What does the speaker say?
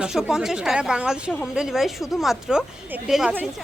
450 টাকা। বাংলাদেশে home delivery, শুধুমাত্র ডেলিভারি।